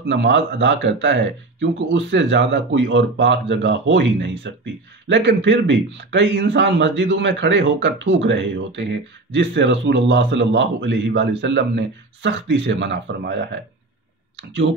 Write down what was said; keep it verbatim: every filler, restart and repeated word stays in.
नमाज अदा करता है, क्योंकि उससे ज़्यादा कोई और पाक जगह हो ही नहीं सकती। लेकिन फिर भी कई इंसान मस्जिदों में खड़े होकर थूक रहे होते हैं, जिससे रसूलुल्लाह सल्लल्लाहु अलैहि वसल्लम ने सख्ती से मना फरमाया है। क्यों?